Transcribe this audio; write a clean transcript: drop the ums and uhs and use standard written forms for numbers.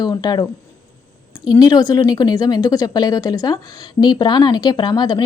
ఉంటాడు. ఇన్ని రోజులు నీకు నిజం ఎందుకు చెప్పలేదో తెలుసా? నీ ప్రాణానికే ప్రమాదమని.